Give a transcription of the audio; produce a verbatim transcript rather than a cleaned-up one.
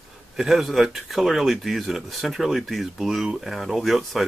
It has uh, two color L E Ds in it. The center L E D is blue and all the outside